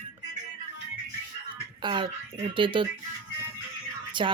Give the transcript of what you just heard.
আর উঠে তো চা।